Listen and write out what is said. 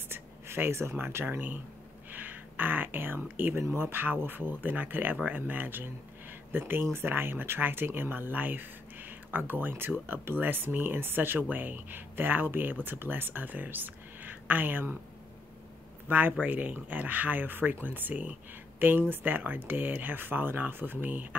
Phase of my journey. I am even more powerful than I could ever imagine. The things that I am attracting in my life are going to bless me in such a way that I will be able to bless others. I am vibrating at a higher frequency. Things that are dead have fallen off of me.